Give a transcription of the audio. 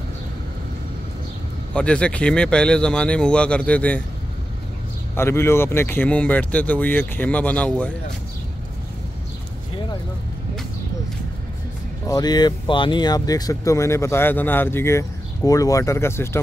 और जैसे खेमे पहले ज़माने में हुआ करते थे, अरबी लोग अपने खेमों में बैठते थे, वो ये खेमा बना हुआ है। और ये पानी आप देख सकते हो, मैंने बताया था ना हर जगह कोल्ड वाटर का सिस्टम।